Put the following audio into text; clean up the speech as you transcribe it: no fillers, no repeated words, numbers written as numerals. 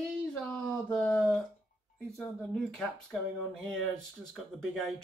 These are the new caps going on here. It's just got the big A.